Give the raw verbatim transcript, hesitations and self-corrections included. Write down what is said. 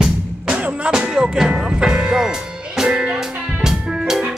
Damn, not video camera. I'm trying to go.